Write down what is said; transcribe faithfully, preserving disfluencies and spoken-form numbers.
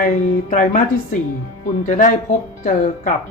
ไตรมาสที่ สี่ คุณจะได้พบเจอกับ